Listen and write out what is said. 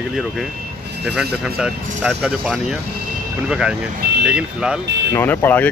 के लिए रुके हैं। Different different type का जो पानी है उन पर खाएंगे, लेकिन फ़िलहाल इन्होंने पड़ाके।